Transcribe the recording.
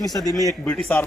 सदी में एक ब्रिटिश।